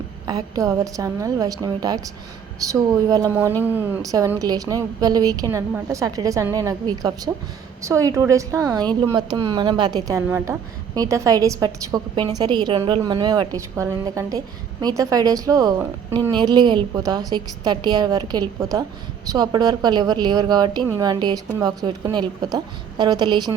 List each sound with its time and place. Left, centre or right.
0.3 s a woman's voice: centre